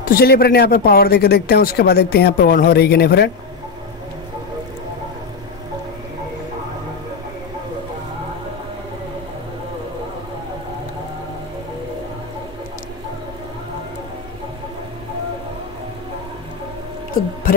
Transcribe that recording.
तो चलिए फ्रेंड यहाँ पे पावर देके देखते हैं, उसके बाद देखते हैं यहाँ पे ऑन हो रही है कि नहीं फ्रेंड। तो।